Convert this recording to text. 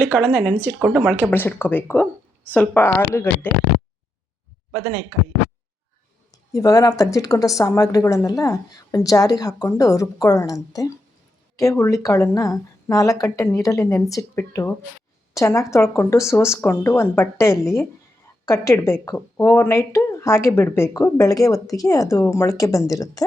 ಕಾಳನ್ನು ನೆನೆಸಿಟ್ಕೊಂಡು ಮೊಳಕೆ ಬಡಿಸಿಟ್ಕೋಬೇಕು. ಸ್ವಲ್ಪ ಆಲೂಗಡ್ಡೆ, ಬದನೆಕಾಯಿ. ಇವಾಗ ನಾವು ತೆಗೆದಿಟ್ಕೊಂಡಿರೋ ಸಾಮಗ್ರಿಗಳನ್ನೆಲ್ಲ ಒಂದು ಜಾರಿಗೆ ಹಾಕ್ಕೊಂಡು ರುಬ್ಕೊಳ್ಳೋಣಂತೆ. ಹುರುಳಿಕಾಳನ್ನು 4 ಗಂಟೆ ನೀರಲ್ಲಿ ನೆನೆಸಿಟ್ಬಿಟ್ಟು ಚೆನ್ನಾಗಿ ತೊಳ್ಕೊಂಡು ಸೋಸ್ಕೊಂಡು ಒಂದು ಬಟ್ಟೆಯಲ್ಲಿ ಕಟ್ಟಿಡಬೇಕು. ಓವರ್ ನೈಟ್ ಹಾಗೆ ಬಿಡಬೇಕು. ಬೆಳಗ್ಗೆ ಹೊತ್ತಿಗೆ ಅದು ಮೊಳಕೆ ಬಂದಿರುತ್ತೆ.